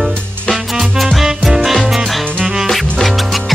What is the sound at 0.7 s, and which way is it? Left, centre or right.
Music, centre.